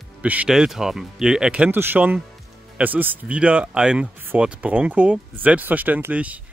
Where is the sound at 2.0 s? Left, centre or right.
Right.